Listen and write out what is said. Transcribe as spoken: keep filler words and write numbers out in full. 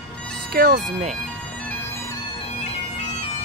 Excuse me.